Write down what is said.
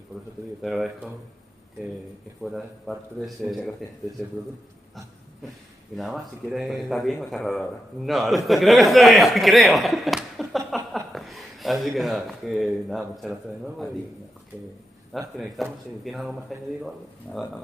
Por eso te digo, te agradezco que fueras parte de ese producto. Y nada más, si quieres. ¿Está bien o está raro ahora? No, ahora creo que está bien, creo. Así que nada, muchas gracias de nuevo. Y nada, finalizamos. Si tienes algo más que añadir o algo. Nada, nada.